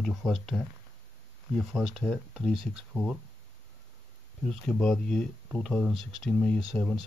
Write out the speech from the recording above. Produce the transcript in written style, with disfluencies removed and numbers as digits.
जो फर्स्ट है, ये फर्स्ट है 364, फिर उसके बाद ये 2016 में ये 7।